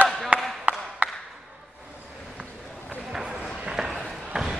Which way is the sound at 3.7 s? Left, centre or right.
Centre.